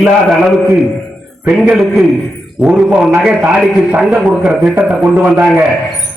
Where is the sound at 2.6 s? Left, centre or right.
Centre.